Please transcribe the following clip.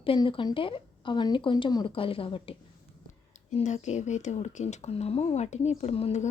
ఎందుకంటే అవన్నీ కొంచెం ఉడకాలి కాబట్టి. ఇందాక ఏవైతే ఉడికించుకున్నామో వాటిని ఇప్పుడు ముందుగా.